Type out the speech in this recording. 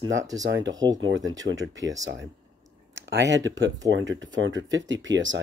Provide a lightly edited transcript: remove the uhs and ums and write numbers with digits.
Not designed to hold more than 200 psi. I had to put 400 to 450 psi.